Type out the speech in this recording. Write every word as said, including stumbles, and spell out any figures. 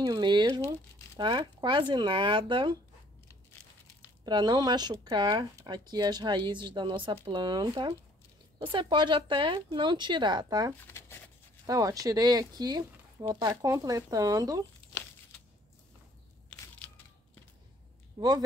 Mesmo, tá? Quase nada, pra não machucar aqui as raízes da nossa planta. Você pode até não tirar, tá? Então, ó, tirei aqui, vou tá completando. Vou ver.